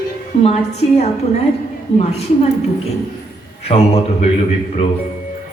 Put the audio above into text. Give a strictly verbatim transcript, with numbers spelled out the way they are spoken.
মার চেয়ে আপনার মাসিমার বুকে। সম্মত হইল বিপ্র।